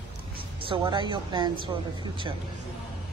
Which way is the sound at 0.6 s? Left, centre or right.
Centre.